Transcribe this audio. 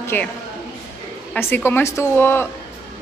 Que así como estuvo.